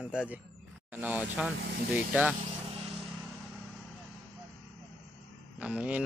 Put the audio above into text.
ଏନ୍ତା ଯେ। ଏନ ଅଛନ୍ ଦୁଇଟା। ଆଉ ମୁଇଁ।